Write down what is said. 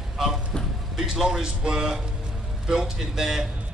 These lorries were built in their